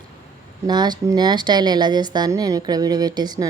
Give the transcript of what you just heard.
నా స్టైల్ ఎలా చేస్తానని నేను ఇక్కడ వీడియో పెట్టేసిన.